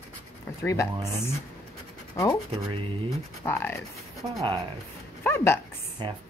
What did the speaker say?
For $3. 1, 3, 5. 5. $5. Half.